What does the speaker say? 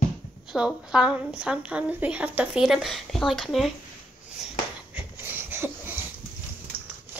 So sometimes we have to feed him. Bailey, come here.